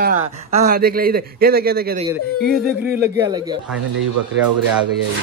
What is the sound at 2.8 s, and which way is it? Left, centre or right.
Speech, centre.